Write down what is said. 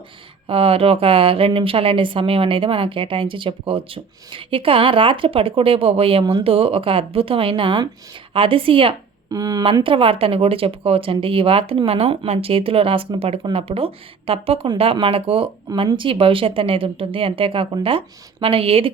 ఒక 2 నిమిషాలనే సమయం అనేది మనం కేటాయించి చెప్పుకోవచ్చు. ఇక రాత్రి పడుకోబోయే ముందు ఒక అద్భుతమైన అతిశయ మంత్రవార్తని కూడా చెప్పుకోవచ్చండి. ఈ వార్తని మనం మన చేతిలో రాసుకుని పడుకున్నప్పుడు తప్పకుండా మనకు మంచి భవిష్యత్తు అనేది ఉంటుంది. అంతేకాకుండా మనం ఏది